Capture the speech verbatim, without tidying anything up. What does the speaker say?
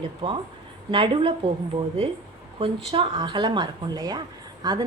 இழுப்போம். நடுவில் போகும்போது கொஞ்சம் அகலமாக இருக்கும் இல்லையா, அது.